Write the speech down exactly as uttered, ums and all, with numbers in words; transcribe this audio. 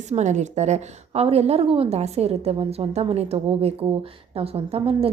ಮನೇಲಿರ್ತಾರೆ. ಅವರೆಲ್ಲರಿಗೂ ಒಂದು ಆಸೆ ಇರುತ್ತೆ, ಒಂದು ಸ್ವಂತ ಮನೆ ತೊಗೋಬೇಕು, ನಾವು ಸ್ವಂತ ಮನೇಲಿ.